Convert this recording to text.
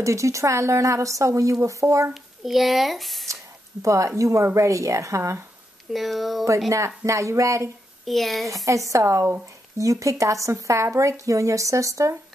Did you try and learn how to sew when you were 4? Yes. But you weren't ready yet, huh? No. But now you ready? Yes. And so you picked out some fabric, you and your sister?